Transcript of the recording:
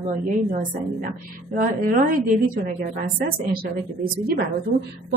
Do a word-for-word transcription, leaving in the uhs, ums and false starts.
نازنینم. راه دلیتون اگر بسته است، انشالله که به زودی براتون.